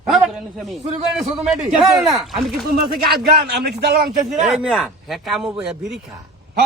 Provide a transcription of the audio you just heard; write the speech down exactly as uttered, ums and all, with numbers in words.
করে নিছি আমি। চুরি করে নিছো তুমি এটি? না, না। আমি কি তোমার থেকে আজ গান আমরা কি জ্বালা ভাঙতেছি না? এই মিয়া, হ্যাঁ, কামো বইয়া বিড়ি খা।